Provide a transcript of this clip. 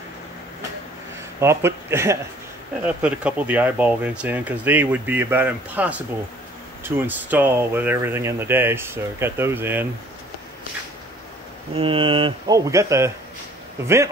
I'll put a couple of the eyeball vents in because they would be about impossible to install with everything in the dash. So I got those in. Oh, we got the vent.